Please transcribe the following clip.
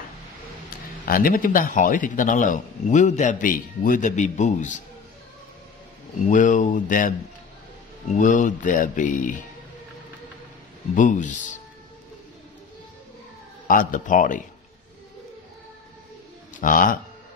Nếu mà chúng ta hỏi thì chúng ta nói là will there be booze? Will there be booze at the party? Đó.